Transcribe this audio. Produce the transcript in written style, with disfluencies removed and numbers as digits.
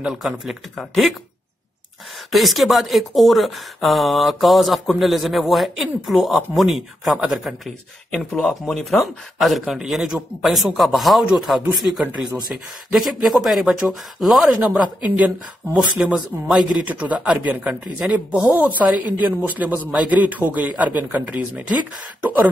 Conflict का, ठीक। तो इसके बाद एक और cause of communalism है, वो है inflow of money from other countries, inflow of money from other country, यानी जो पैसों का बहाव जो था दूसरी कंट्रीजों से। देखिए, देखो प्यारे बच्चों, large number of Indian Muslims migrated to the Arabian countries, यानी बहुत सारे Indian Muslims migrate हो गए अरबियन कंट्रीज में, ठीक, टू।